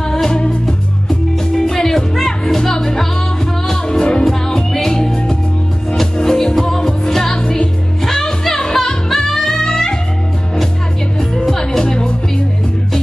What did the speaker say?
When it wraps his loving arms around me, he almost drives me out of my mind. I get this funny little feeling.